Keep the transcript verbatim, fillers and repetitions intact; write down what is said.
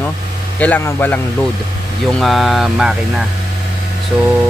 No? Kailangan walang load yung uh, makina. So